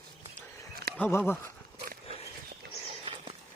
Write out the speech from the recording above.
വാ വാ വാ.